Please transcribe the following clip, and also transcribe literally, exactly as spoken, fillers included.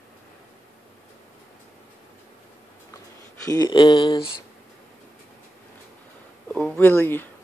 He is really,